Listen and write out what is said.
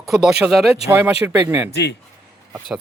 10,000-এ 6 মাসের প্রেগনেন্ট। জি। আচ্ছা।